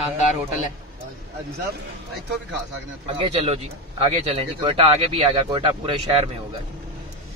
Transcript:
शानदार होटल है। हाजी साहब, इत्थों भी खा सकते हैं। आगे चलो जी, आगे चलें जी। क्वेटा आगे भी आएगा, क्वेटा पूरे शहर में होगा।